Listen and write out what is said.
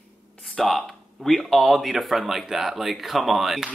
Stop. We all need a friend like that. Like, come on.